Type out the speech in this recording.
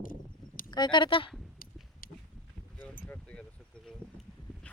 काय करता? गवत काढतो गेला, सुकं गवत.